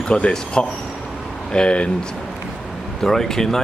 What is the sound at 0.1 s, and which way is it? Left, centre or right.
Speech, centre.